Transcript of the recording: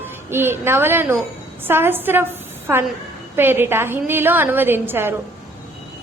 ఈ నవలను సహస్ర ఫన్ పేరిట హిందీలో అనువదించారు.